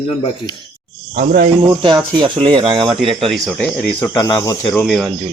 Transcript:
বাকি। আমরা এই মুহূর্তে আছি আসলে রাঙামাটির একটা রিসোর্টে। রিসোর্টটার নাম হচ্ছে রোমিও অ্যান্ড।